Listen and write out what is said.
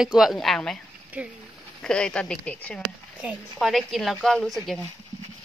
ยกลัวอึ่งอ่างไหม เคยตอนเด็กๆใช่ไหม ใช่ พอได้กินแล้วก็รู้สึกยังไง?